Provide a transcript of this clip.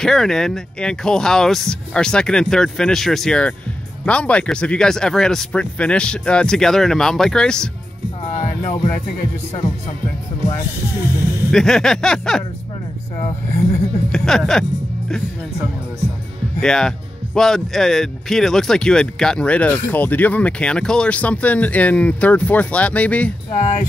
Karinen and Cole House are second and third finishers here. Mountain bikers, have you guys ever had a sprint finish together in a mountain bike race? No, but I think I just settled something for the last season. Better sprinter, so. Yeah. Win some, you lose some. Yeah. Well, Pete, it looks like you had gotten rid of Cole. Did you have a mechanical or something in third, fourth lap maybe? I